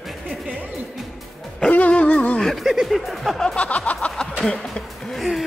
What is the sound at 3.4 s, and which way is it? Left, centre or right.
Music, left.